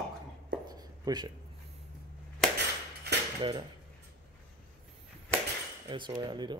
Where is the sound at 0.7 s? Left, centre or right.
Centre.